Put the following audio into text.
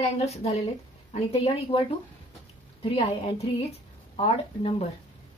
Angles झालेले आहेत आणि ते N equal to 3 आहे and 3 is odd number.